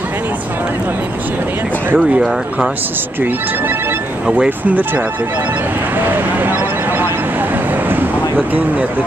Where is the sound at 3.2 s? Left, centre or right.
Right.